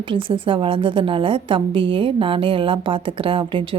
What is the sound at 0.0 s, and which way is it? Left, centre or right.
A woman's voice, right.